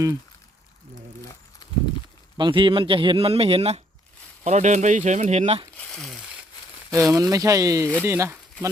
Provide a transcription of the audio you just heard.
ไม่เห็นละ บางทีมันจะเห็นมันไม่เห็นนะ พอเราเดินไปเฉยๆมันเห็นนะ เออ มันไม่ใช่ไอ้นี่นะมัน